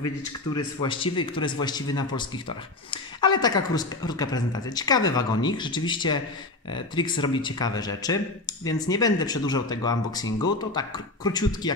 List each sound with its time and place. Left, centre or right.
0.6 s speech: centre